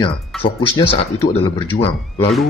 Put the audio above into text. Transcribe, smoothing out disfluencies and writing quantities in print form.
Fokusnya saat itu adalah berjuang. Lalu